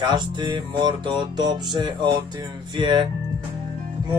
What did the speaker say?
Każdy mordo dobrze o tym wie.